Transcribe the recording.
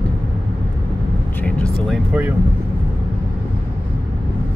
Changes the lane for you.